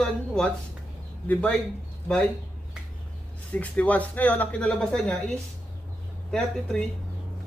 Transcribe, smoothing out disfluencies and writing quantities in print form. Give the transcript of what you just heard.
Watts divide by 60 watts. Ngayon, ang kinalabasan niya is 33.